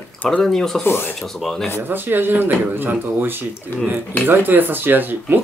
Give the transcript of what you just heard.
体に良さそうだね、茶そばはね。優しい味なんだけどね、ちゃんと美味しいっていうね。意外と優しい味。もっ